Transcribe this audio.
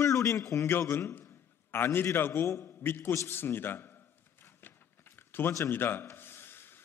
노린 공격은 아니리라고 믿고 싶습니다. 두 번째입니다.